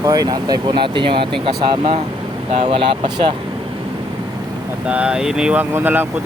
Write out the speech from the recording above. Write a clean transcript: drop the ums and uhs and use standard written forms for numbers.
Po, inaantay po natin yung ating kasama. At wala pa siya. At iniwan ko na lang po.